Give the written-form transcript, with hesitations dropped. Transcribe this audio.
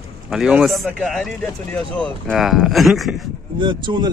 اليوم السمكة عنيدة يا جورج. التونه.